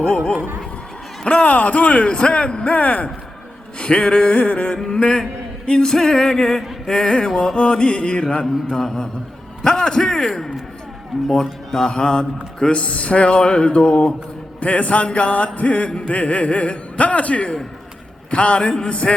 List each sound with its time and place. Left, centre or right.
0.0 s a man's voice: centre
5.6 s a sound: centre
6.9 s speech: centre
8.7 s a sound: centre
9.6 s a man's voice: centre
11.1 s music: centre
11.7 s a man's voice: centre